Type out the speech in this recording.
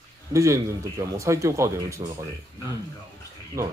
レジェンドの時はもう最強カードやん、うちの中で。うん。なあ。